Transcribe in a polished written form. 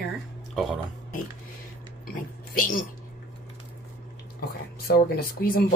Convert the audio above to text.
Here. Oh, hold on. My thing. Okay, so we're going to squeeze them